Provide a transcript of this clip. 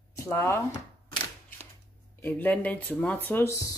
Flour, a blended tomatoes.